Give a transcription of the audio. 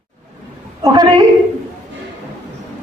ఒకటి.